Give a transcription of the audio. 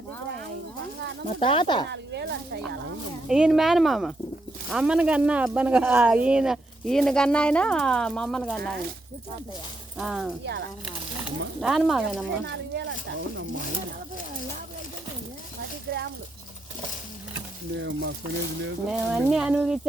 మా తాత ఈయన మేనమామ. అమ్మని కన్నా అబ్బని ఈయన కన్నా ఆయన, మా అమ్మని కన్నా ఆయన. మేనమామేనమ్మా. మేము అన్నీ అనుభవించ.